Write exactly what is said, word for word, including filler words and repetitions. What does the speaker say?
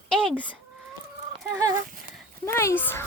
Eggs. Nice.